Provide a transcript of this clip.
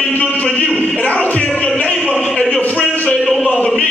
Be good for you. And I don't care if your neighbor and your friends say it don't bother me.